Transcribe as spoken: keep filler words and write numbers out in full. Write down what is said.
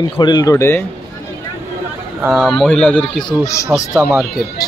খলিল রোডে মহিলাদের কিছু সস্তা মার্কেট।